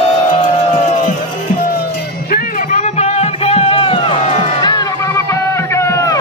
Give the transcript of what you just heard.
Srila Prabhupada.